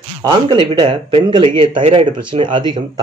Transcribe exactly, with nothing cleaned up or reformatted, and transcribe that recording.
ஆண்களை விட பெண்களையே தைராய்டு பிரச்சனை அதிகம்.